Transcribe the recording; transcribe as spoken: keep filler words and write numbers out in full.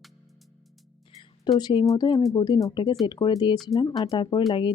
তো সেই মতোই আমি বৌদির নখটাকে সেট করে দিয়েছিলাম আর তারপরে লাগিয়ে।